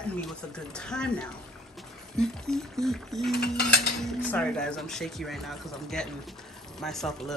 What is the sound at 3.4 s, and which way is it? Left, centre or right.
Mechanisms, left.